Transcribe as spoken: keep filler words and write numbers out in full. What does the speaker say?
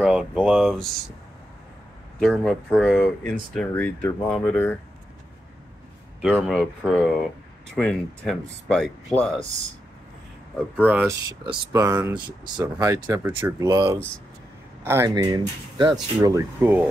Gloves, DermaPro Instant Read Thermometer, DermaPro Twin Temp Spike Plus, a brush, a sponge, some high temperature gloves. I mean, that's really cool.